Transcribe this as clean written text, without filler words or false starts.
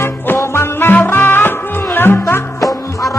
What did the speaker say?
โอ้มันน่ารักแล้วจักคมอะไ